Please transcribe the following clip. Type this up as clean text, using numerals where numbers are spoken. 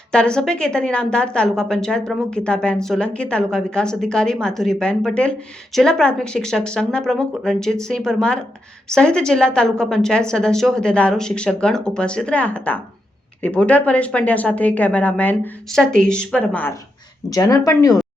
ધારાસભ્ય કેતન ઇનામદાર, તાલુકા પંચાયત પ્રમુખ ગીતાબેન સોલંકી, તાલુકા વિકાસ અધિકારી માધુરીબેન પટેલ, જિલ્લા પ્રાથમિક શિક્ષક સંઘના પ્રમુખ રણજીતસિંહ પરમાર સહિત જિલ્લા, તાલુકા પંચાયત સદસ્યો, હોદ્દેદારો, શિક્ષકગણ ઉપસ્થિત રહ્યા હતા. રિપોર્ટર પરેશ પંડ્યા સાથે કેમેરામેન સતીશ પરમાર, જનઅર્પણ ન્યૂઝ.